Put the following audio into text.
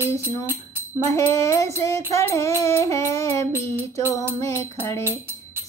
विष्णु महेश खड़े हैं, बीचों में खड़े।